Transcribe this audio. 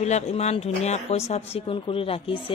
বিলাক ইমান ধুনীয়াকৈ চাফ চিকুণ কৰি ৰাখিছে।